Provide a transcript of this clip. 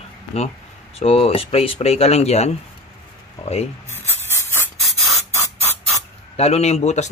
No? So, spray-spray ka lang dyan. Okay. Lalo na yung butas.